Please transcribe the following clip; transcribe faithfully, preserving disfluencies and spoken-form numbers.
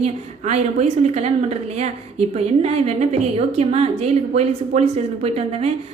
ஆயிரம் பொய் சொல்லி கல்யாணம் பண்ணுறது இல்லையா? இப்போ என்ன இவன் என்ன பெரிய யோக்கியமா? ஜெயிலுக்கு போலீஸ் போலீஸ் ஸ்டேஷனுக்கு போயிட்டு வந்தவன்.